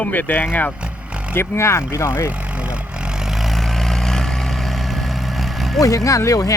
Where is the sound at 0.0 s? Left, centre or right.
Left.